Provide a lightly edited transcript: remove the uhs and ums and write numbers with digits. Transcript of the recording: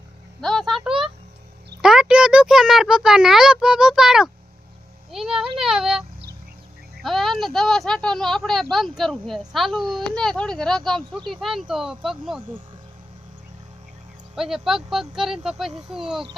દવા છાંટવો. ટાટિયો દુખે માર પપ્પાને. હાલો પંપ ઉપાડો. એને હે ને હવે આને દવા છાંટવાનું આપણે બંધ કરવું છે. સાલું એને થોડીક રગ આમ છૂટી થાય ને તો પગ નો દુખે. પછી પગ પગ કરીને તો પછી શું?